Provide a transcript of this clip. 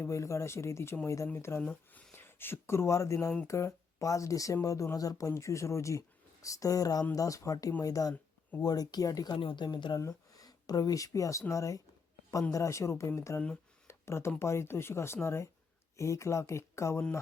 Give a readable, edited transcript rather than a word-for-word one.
बैलगाडा शर्यतीचे मैदान मित्रांनो, शुक्रवार दिनांक 5 डिसेंबर 2025 रोजी स्थळ रामदास फाटी मैदान, वडकी या ठिकाणी होतं मित्रांनो. प्रवेश फी असणार आहे 1500 रुपये मित्रांनो. प्रथम पारितोषिक असणार आहे 1,51.